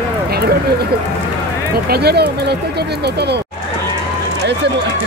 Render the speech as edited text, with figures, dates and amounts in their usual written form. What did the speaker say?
Cabrones. Compañero, me lo estoy comiendo todo. Ese.